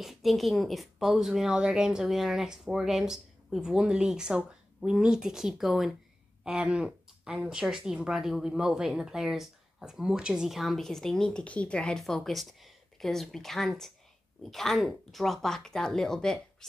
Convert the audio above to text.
Thinking if Bohs win all their games and we win our next 4 games, we've won the league. So we need to keep going. And I'm sure Stephen Bradley will be motivating the players as much as he can, because they need to keep their head focused, because we can't drop back that little bit.